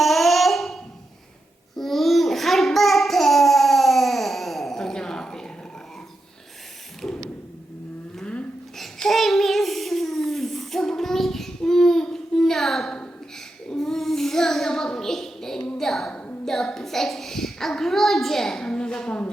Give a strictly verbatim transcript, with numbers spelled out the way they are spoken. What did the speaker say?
Mm, herbatę. To gdzie mama pije herbatę? Mhm. Hej, mi zapomnij na zapomnij do, dopisać ogrodzie. A no zapomniałam.